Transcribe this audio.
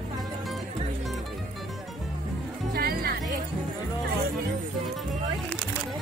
चल ना रे।